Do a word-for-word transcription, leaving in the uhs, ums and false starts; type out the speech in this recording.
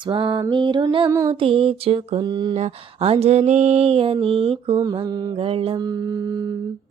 స్వామి రుణము తీర్చుకున్న ఆంజనేయ నీకు మంగళం.